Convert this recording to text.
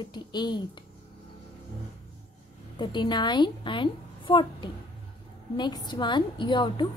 38, 39 and 40. Next one you have to